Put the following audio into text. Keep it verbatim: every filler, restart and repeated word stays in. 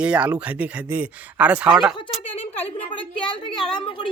এই আলু খাইতে খাইতে আরে ছাওয়াটা। খরচা পাতি আনিম, কালীপুরে পরে তেল থেকে আরম্ভ করি।